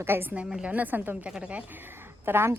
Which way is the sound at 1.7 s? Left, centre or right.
Right.